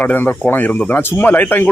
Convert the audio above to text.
அந்த குளம் இருந்தது. நான் சும்மா லைட்டாக.